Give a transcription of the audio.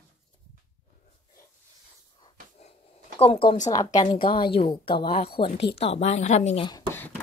กลมๆสลับกันก็อยู่กับว่าคนที่ต่อบ้านเขาทำยังไง